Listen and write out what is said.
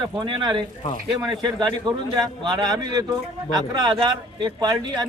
Phone येणार आहे. ते म्हणे, शेठ, गाडी करून द्या, भाडं आम्ही देतो. 11,000 एक पार्टी आणि.